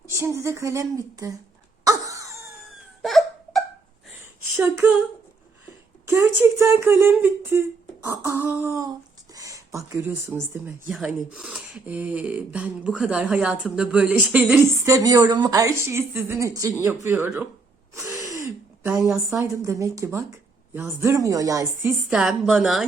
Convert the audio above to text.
Şimdi de kalem bitti. Şaka. Gerçekten kalem bitti. Aa! Bak görüyorsunuz değil mi? Yani ben bu kadar hayatımda böyle şeyler istemiyorum. Her şeyi sizin için yapıyorum. Ben yazsaydım demek ki bak yazdırmıyor yani sistem bana.